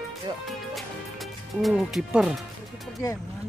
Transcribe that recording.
Yuk. Kiper. Kiper.